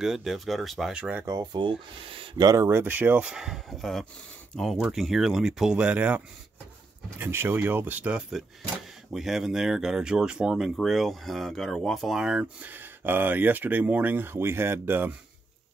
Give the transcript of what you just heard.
Good. Deb's got her spice rack all full. Got our Rev-A-Shelf all working here. Let me pull that out and show you all the stuff that we have in there. Got our George Foreman grill. Got our waffle iron. Yesterday morning we had